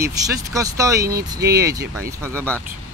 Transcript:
I wszystko stoi, nic nie jedzie, Państwo zobaczą.